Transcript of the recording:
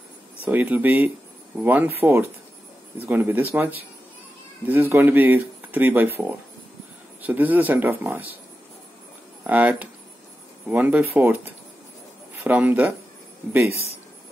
So it will be 1/4 is going to be this much. This is going to be 3 by 4. So this is the center of mass at 1 by 4th from the base.